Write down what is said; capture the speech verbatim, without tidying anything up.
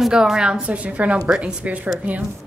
Go around searching for no Britney Spears perfume.